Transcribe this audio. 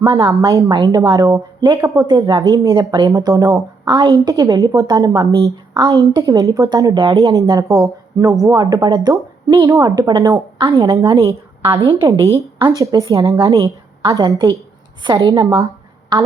మన అమ్మాయి మైండ్ మారో లేకపోతే రవి మీద ప్రేమతోనో ఆ ఇంటికి వెళ్ళిపోతాను మమ్మీ, ఆ ఇంటికి వెళ్ళిపోతాను డాడీ అనిందనుకో, నువ్వు అడ్డుపడద్దు, నేను అడ్డుపడను అని అనగానే, అదేంటండి అని చెప్పేసి అనగానే, అదంతే, సరేనమ్మా.